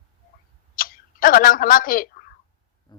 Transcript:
แล้วก็นั่งสมาธิ